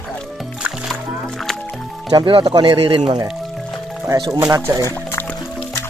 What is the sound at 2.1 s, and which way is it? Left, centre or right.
Speech, right.